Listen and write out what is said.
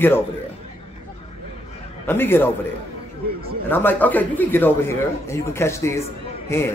Get over there. Let me get over there. And I'm like, okay, you can get over here and you can catch these hands.